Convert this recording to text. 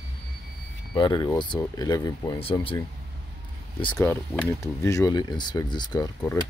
Battery also 11 point something. This car, we need to visually inspect this car correct.